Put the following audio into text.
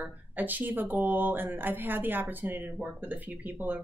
Achieve a goal, and I've had the opportunity to work with a few people over